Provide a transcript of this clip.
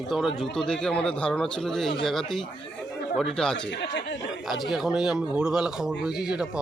কিন্তু আমরা জুতো দেখে আমাদের ধারণা ছিল যে এই জায়গাতেই বডিটা আছে। আজকে এখন এই আমি ভোরবেলা খবর পেয়েছি যে এটা।